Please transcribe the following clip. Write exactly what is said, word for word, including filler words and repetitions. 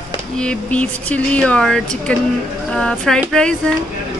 ये beef chilli और chicken fried rice है।